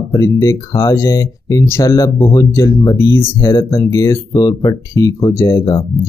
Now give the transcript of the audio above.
परिंदे खा जाएं, इंशाअल्लाह बहुत जल्द मरीज़ हैरत अंगेज़ तौर पर ठीक हो जाएगा।